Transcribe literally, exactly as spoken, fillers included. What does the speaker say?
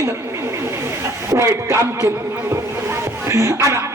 वाईट काम केलं आणि.